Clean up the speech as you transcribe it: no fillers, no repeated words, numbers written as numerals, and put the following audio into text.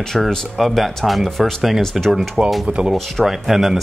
Of that time. The first thing is the Jordan 12 with the little stripe, and then the